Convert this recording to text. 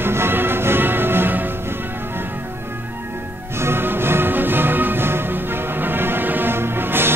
(no speech)